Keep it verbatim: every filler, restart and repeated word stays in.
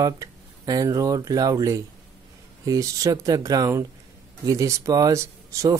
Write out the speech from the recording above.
And roared loudly. He struck the ground with his paws so.